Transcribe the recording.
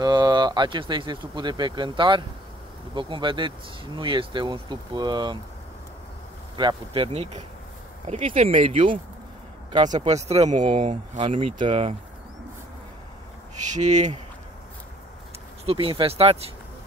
Acesta este stupul de pe cântar. După cum vedeți, nu este un stup prea puternic, adică este mediu, ca să păstrăm o anumită... Și stupii infestați.